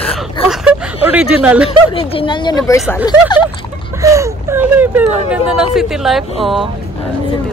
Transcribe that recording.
Original. Original Universal. Ano ito? Ang ganda ng city life, oh. City.